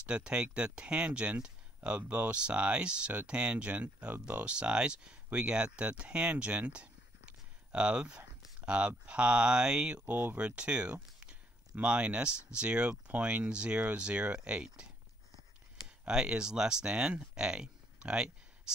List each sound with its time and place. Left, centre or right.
0.0 s speech: centre
6.3 s a sound: right
8.5 s speech: right
10.0 s speech: right
16.1 s speech: centre